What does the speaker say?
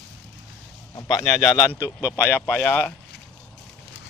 Nampaknya jalan tu berpaya-paya.